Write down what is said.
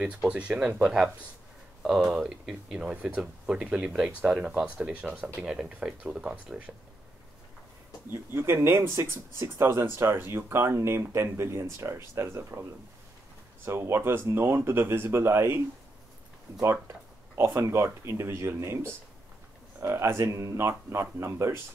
Its position, and perhaps, if it's a particularly bright star in a constellation or something, identified through the constellation. You can name 6,000 stars. You can't name 10 billion stars. That is the problem. So what was known to the visible eye often got individual names, as in not numbers.